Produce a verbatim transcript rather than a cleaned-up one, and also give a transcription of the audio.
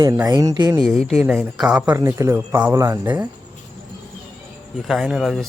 Nineteen eighty nine copper nickel పావలా అండి. ఈ కాయిన్ ఎలా.